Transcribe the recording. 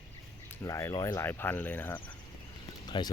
หลายร้อยหลายพันเลยนะฮะ ใครส